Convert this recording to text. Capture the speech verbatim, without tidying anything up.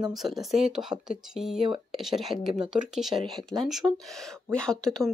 مثلثات، وحطيت فيه شريحة جبنه تركي، شريحة لانشون، وحطيتهم.